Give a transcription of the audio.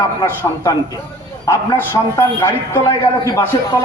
আপনার সন্তানকে। আপনার সন্তান গাড়ির তলায় গেল কি বাসের তলায়।